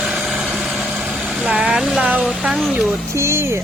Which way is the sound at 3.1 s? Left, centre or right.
Right.